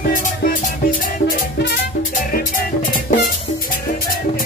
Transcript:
Me voy pa' San Vicente, de repente, de repente.